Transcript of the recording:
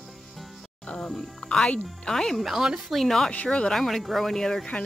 I am honestly not sure that I'm going to grow any other kind